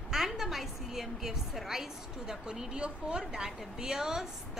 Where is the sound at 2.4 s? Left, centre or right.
Centre.